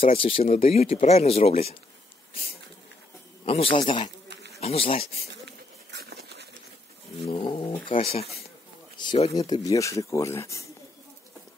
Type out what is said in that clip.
Сраці всі надають і правильно зроблять. А ну злазь давай. А ну злазь. Ну, Кася, сьогодні ти б'єш рекорди.